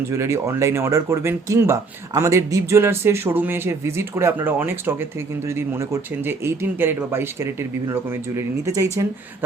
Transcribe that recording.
jewellery অনলাইনে order করবেন, কিংবা আমাদের দীপ জুয়েলার্সের শোরুমে এসে ভিজিট করে আপনারা অনেক স্টকের থেকে কিন্তু যদি মনে করছেন যে 18 ক্যারেট বা 22 ক্যারেটের বিভিন্ন রকমের জুয়েলারি নিতে চাইছেন,